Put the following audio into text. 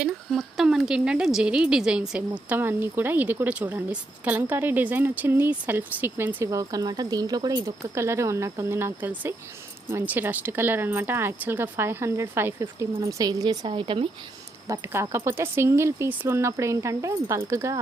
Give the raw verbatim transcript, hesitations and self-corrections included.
మొత్తం మనకి ఏంటంటే జెరీ డిజైన్సే మొత్తం అన్నీ కూడా. ఇది కూడా చూడండి, కలంకారీ డిజైన్ వచ్చింది, సెల్ఫ్ సీక్వెన్సీ వర్క్ అనమాట. దీంట్లో కూడా ఇది ఒక్క కలరే ఉన్నట్టుంది నాకు తెలిసి, మంచి రస్ట్ కలర్ అనమాట. యాక్చువల్గా five hundred five fifty మనం సేల్ చేసే ఐటమే, బట్ కాకపోతే సింగిల్ పీస్లు ఉన్నప్పుడు ఏంటంటే బల్క్గా.